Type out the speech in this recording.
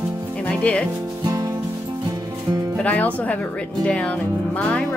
And I did. But I also have it written down in my